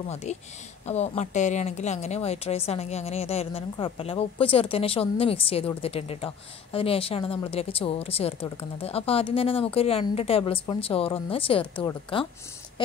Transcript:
മതി. അപ്പോൾ മട്ടയരിയാണെങ്കിൽ അങ്ങനെ, വൈറ്റ് റൈസ് ആണെങ്കിൽ അങ്ങനെ, ഏതായിരുന്നാലും കുഴപ്പമില്ല. അപ്പോൾ ഉപ്പ് ചേർത്തതിന് ശേഷം ഒന്ന് മിക്സ് ചെയ്ത് കൊടുത്തിട്ടുണ്ട് കേട്ടോ. അതിനുശേഷമാണ് നമ്മളിതിലേക്ക് ചോറ് ചേർത്ത് കൊടുക്കുന്നത്. അപ്പോൾ ആദ്യം തന്നെ നമുക്ക് 2 ടേബിൾ സ്പൂൺ ചോറൊന്ന് ചേർത്ത് കൊടുക്കാം.